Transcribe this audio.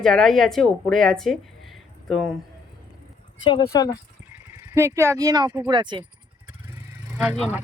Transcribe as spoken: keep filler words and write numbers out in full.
যারাই আছে ওপরে আছে। তো চলো চলো, তুমি একটু আগিয়ে নাও, কুকুর আছে, আগিয়ে নাও।